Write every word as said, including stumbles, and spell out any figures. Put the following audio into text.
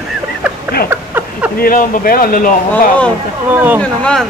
Hindi lang ang babaero, loloko pa. Oo, oo. Ano naman.